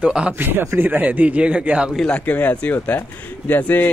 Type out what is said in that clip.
तो आप भी अपनी राय दीजिएगा कि आपके इलाके में ऐसे ही होता है। जैसे।